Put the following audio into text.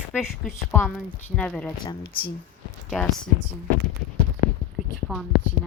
5 güc puanını cinə verəcəm. Cin. Gəlsin cin. Güc puanı cinə.